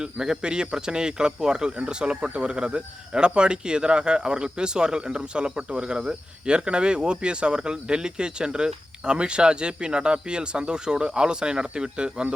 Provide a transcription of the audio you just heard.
மிகப்பெரிய பிரச்சனையை கிளப்புவார்கள் என்று சொல்லப்பட்டு வருகிறது. எடப்பாடிக்கு எதிராக அவர்கள் பேசுவார்கள் என்றும் சொல்லப்பட்டு வருகிறது. ஏற்கனவே OPS அவர்கள் டெல்லிக்கே சென்று அமித்ஷா, JP Nadda, PL சந்தோஷோடு ஆலோசனை நடத்திவிட்டு வந்து.